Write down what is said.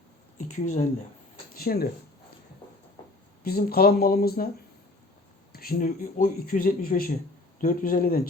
250. Şimdi bizim kalan malımız ne? Şimdi o 275'i 450'den.